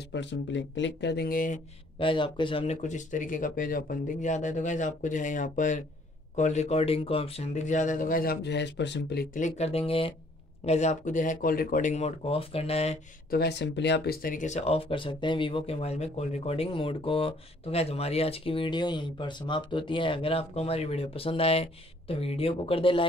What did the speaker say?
इस पर simply click कर देंगे। गाइस आपके सामने कुछ इस तरीके का पेज ओपन दिख जाता है। तो गाइस आपको जो है यहाँ पर कॉल रिकॉर्डिंग का ऑप्शन दिख जाता है। तो गाइस आप जो है इस पर सिंपली क्लिक कर देंगे। गाइस आपको जो है call recording mode को ऑफ करना है। तो गाइस सिंपली आप इस तरीके से ऑफ कर सकते हैं वीवो के मोबाइल में call recording mode को। तो गाइस हमारी आज की वीडियो यहीं पर समाप्त होती है। अगर आपको हमारी वीडियो पसंद आए तो वीडियो को कर दे लाइक।